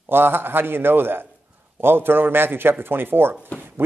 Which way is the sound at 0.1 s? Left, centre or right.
Right.